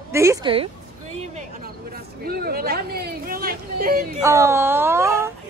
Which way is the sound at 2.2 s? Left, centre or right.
Right.